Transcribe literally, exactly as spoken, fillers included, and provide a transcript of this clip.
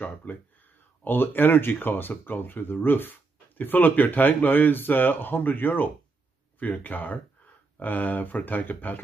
Sharply. All the energy costs have gone through the roof. To fill up your tank now is uh, a hundred euro for your car, uh, for a tank of petrol.